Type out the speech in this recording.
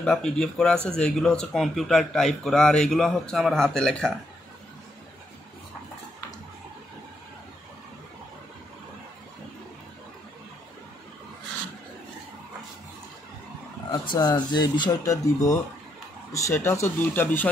বা পিডিএফ করা আছে, যেগুলো হচ্ছে কম্পিউটার টাইপ করা, আর এগুলো হচ্ছে আমার হাতে লেখা। আচ্ছা, যে বিষয়টা দিব সেটা হচ্ছে দুইটা বিষয়।